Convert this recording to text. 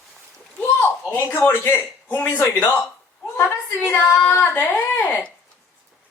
핑크머리 개 홍민서입니다. 반갑습니다. 네.